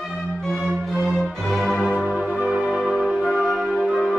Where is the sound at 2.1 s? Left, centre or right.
Centre.